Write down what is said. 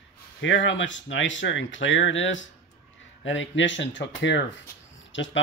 Hear how much nicer and clearer it is? That ignition took care of just about